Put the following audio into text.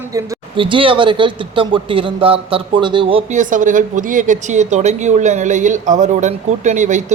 என்று விஜய் அவர்கள் திட்டம் போட்டிருந்தார். தற்பொழுது ஓபிஎஸ் அவர்கள் புதிய கட்சியை தொடங்கியுள்ள நிலையில் அவருடன் கூட்டணி வைத்து.